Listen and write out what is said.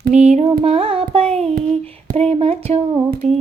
మీరు మాపై ప్రేమ చూపి.